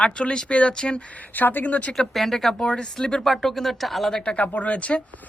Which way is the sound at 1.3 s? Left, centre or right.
Left.